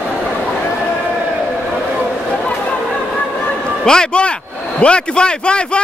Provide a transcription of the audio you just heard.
Vai, bora! Bora que vai, vai, vai!